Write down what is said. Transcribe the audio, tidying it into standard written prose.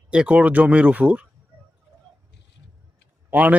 Acre জমির উপর। 1।